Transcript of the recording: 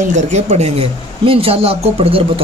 करके पढ़ेंगे। मैं इंशाअल्लाह आपको पढ़कर बता।